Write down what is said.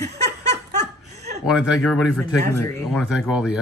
I want to thank everybody for taking the. I want to thank all the